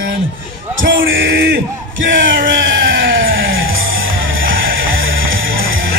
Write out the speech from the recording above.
Tony Garrett.